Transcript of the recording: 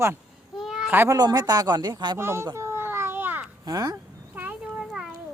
ก่อน ขายพัดลมให้ตาก่อนดิ ขายพัดลมก่อน ดูอะไรอ่ะ ฮะ ใช้ดูอะไร